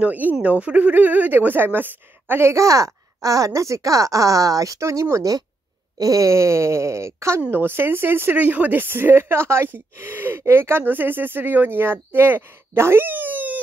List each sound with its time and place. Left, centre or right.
0.0 s speech: right
2.5 s speech: right
5.9 s speech: right
7.5 s speech: right